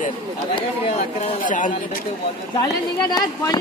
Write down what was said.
शांत.